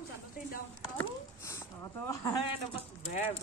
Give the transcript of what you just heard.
हाँ तो dapat.